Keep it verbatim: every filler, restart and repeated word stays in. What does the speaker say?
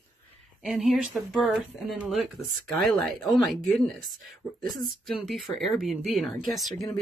And here's the berth, and then look, the skylight. Oh my goodness. This is gonna be for Airbnb, and our guests are gonna be